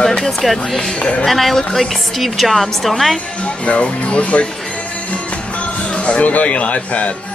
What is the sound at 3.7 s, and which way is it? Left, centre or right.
Speech, left.